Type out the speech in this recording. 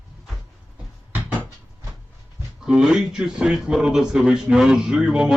Кличу світло рода Всевишнього, живо.